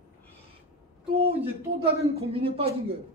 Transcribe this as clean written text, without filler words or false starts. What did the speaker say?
또 이제 또 다른 고민에 빠진 거예요.